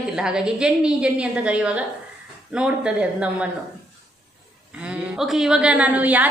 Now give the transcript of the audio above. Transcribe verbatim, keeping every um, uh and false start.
ಇಲ್ಲ. ಹಾಗಾಗಿ Jenny Jenny ಅಂತ ಕರೆಯುವಾಗ ನೋಡ್ತದೆ ಅದು ನಮ್ಮನ್ನು. ಓಕೆ, ಇವಾಗ ನಾನು ಯಾರು.